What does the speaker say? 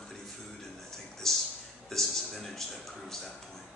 Food, and I think this is a vintage that proves that point.